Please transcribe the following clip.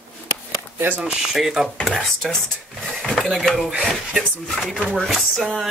Isn't she the bestest? Gonna go get some paperwork signed.